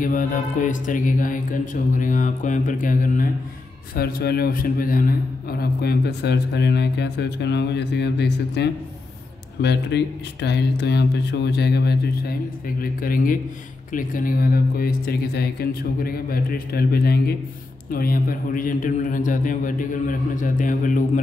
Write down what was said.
के बाद आपको इस तरीके का आइकन शो करेगा। आपको यहाँ पर क्या करना है, सर्च वाले ऑप्शन पे जाना है और आपको यहाँ पर सर्च कर लेना है। क्या सर्च करना होगा, जैसे कि आप देख सकते हैं बैटरी स्टाइल, तो यहाँ पर शो हो जाएगा बैटरी स्टाइल। इस पर क्लिक करेंगे। क्लिक करने के बाद आपको इस तरीके से आइकन शो करेगा। बैटरी स्टाइल पे जाएंगे और यहाँ पर हॉरिजॉन्टल में रखना चाहते हैं, वर्टिकल में रखना चाहते हैं, फिर लूप में।